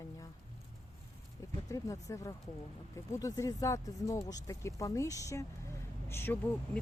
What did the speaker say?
І потрібно це враховувати. Буду зрізати знову ж таки понижче, щоб